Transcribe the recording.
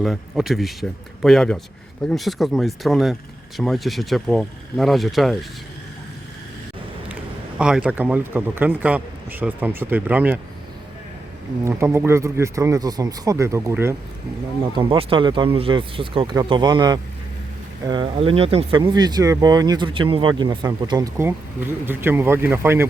Oczywiście pojawiać. Tak więc wszystko z mojej strony. Trzymajcie się ciepło. Na razie, cześć. Aha, i taka malutka dokrętka. Jeszcze jest tam przy tej bramie. Tam w ogóle z drugiej strony to są schody do góry na tą basztę, ale tam już jest wszystko okratowane. Ale nie o tym chcę mówić, bo nie zwróciłem uwagi na samym początku. Zwróciłem uwagi na fajny